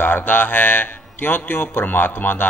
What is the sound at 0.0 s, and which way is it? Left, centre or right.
Speech, left.